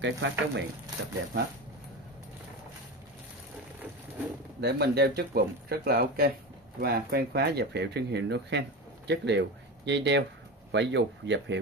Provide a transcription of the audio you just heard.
Cái khóa kéo miệng sạch đẹp hết. Để mình đeo trước bụng rất là ok. Và khoen khóa dập hiệu thương hiệu Noken, chất liệu dây đeo phải dùng dập hiệu.